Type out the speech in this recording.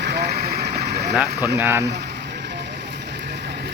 เดี๋ยวละคนงาน